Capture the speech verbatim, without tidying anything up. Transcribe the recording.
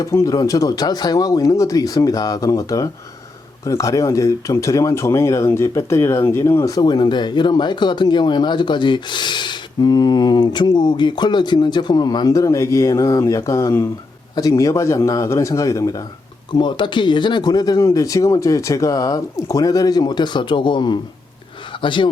제품들은 저도 잘 사용하고 있는 것들이 있습니다. 그런 것들. 그리고 가령 이제 좀 저렴한 조명이라든지 배터리라든지 이런 걸 쓰고 있는데, 이런 마이크 같은 경우에는 아직까지 음, 중국이 퀄리티 있는 제품을 만들어내기에는 약간 아직 미흡하지 않나 그런 생각이 듭니다. 뭐 딱히 예전에 권해드렸는데 지금은 이제 제가 권해드리지 못해서 조금 아쉬운.